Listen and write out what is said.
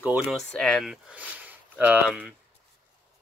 Gonus en.